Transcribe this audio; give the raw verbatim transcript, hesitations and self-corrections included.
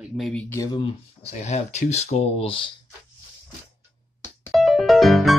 Like maybe give them, say I have two skulls.